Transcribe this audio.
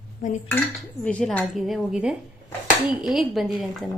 ಬನ್ನಿ friends, vigil ಆಗಿದೆ, ಹೋಗಿದೆ. ಈಗ ಹೇಗೆ ಬಂದಿದೆ ಅಂತ.